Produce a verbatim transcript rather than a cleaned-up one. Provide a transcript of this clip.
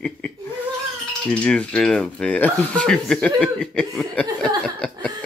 You just straight up failed.